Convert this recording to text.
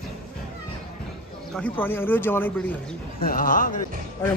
काफ़ी पुरानी अंग्रेज जमाने की बिल्डिंग लग रही है। हाँ। और।